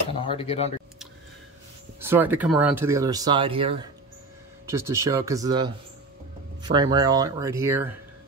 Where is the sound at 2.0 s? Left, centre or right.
Centre.